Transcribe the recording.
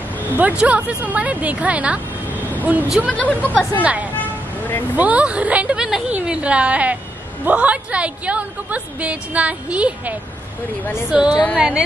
But जो office मम्मा ने देखा है ना, जो मतलब उनको पसंद आया है वो रेंट पे नहीं मिल रहा है। बहुत ट्राई किया, उनको बस बेचना ही है। तो रीवा ने सोचा, मैंने